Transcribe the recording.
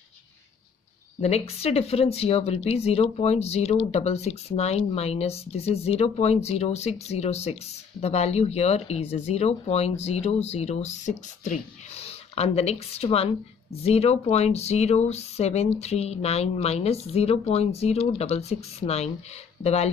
The next difference here will be 0.0669 minus this is 0.0606. The value here is 0.0063. And the next one 0.0739 minus 0.0669. The value